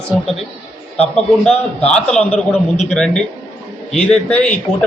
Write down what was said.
ఉంటుంది. తప్పకుండా దాతలు అందరూ కూడా ముందుకు రండి. ఏదైతే ఈ కూటమి